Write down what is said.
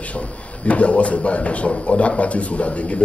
If there was a by-election, other parties would have been given.